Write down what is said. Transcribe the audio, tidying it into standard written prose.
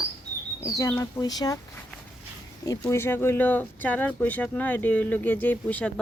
এই যে আমার পুঁই শাক, এই পুঁই শাক হইলো চারার পুঁই শাক না, এটি হইলো গিয়ে যেই পুঁই শাক।